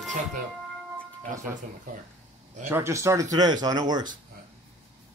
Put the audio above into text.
Truck though. Downstairs from the car. Right? Truck just started today, so I know it works. All right.